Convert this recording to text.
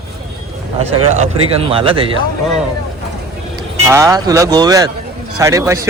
हा सगळा आफ्रिकन माल आहे त्याच्या. हा तुला गोव्यात 550.